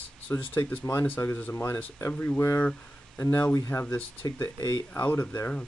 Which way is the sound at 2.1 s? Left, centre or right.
Left.